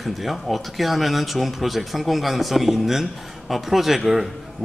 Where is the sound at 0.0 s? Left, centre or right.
Centre.